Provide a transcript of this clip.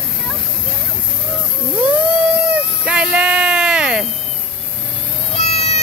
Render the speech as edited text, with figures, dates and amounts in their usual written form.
Woo, Skylar!